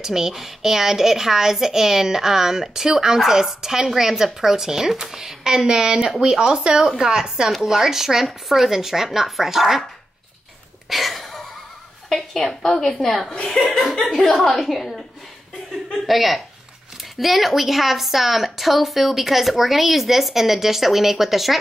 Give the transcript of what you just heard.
To me, and it has in 2 ounces, 10 grams of protein. And then we also got some large shrimp, frozen shrimp, not fresh shrimp. I can't focus now. Okay. Then we have some tofu because we're going to use this in the dish that we make with the shrimp.